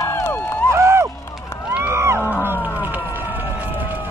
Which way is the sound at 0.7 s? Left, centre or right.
Right.